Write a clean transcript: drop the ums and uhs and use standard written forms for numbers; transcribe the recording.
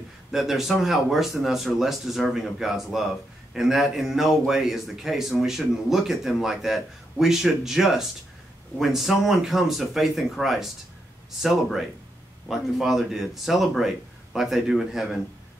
That they're somehow worse than us or less deserving of God's love. And that in no way is the case, and we shouldn't look at them like that. We should just, when someone comes to faith in Christ, celebrate like the Father did. Celebrate like they do in heaven.